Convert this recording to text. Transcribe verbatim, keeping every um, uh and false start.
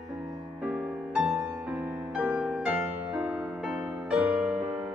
(no speech)